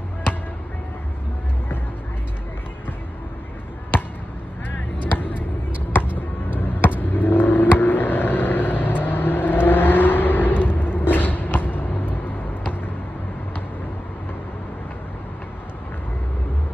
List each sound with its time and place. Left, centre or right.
4.6 s vehicle: left
5.9 s a sound: left
7.0 s vehicle: left